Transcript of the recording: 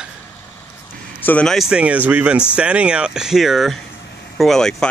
So the nice thing is we've been standing out here for what, like 5